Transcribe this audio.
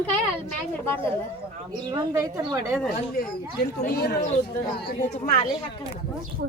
ಅಲ್ಲಿ ಮ್ಯಾಗ ಇಡಬಾರ್ದಲ್ಲ. ಇಲ್ಲೊಂದ್ ಐತಲ್ ಒಡೆದ ನೀರು ಮಾಲೆ ಹಾಕಂಡ.